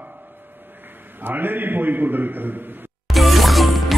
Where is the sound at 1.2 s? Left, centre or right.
Right.